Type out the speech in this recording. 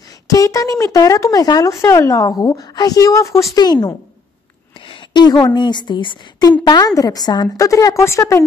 Και ήταν η μητέρα του μεγάλου θεολόγου Αγίου Αυγουστίνου. Οι γονείς της την πάντρεψαν το 350.